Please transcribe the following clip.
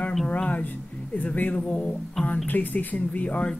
Mirage is available on PlayStation VR.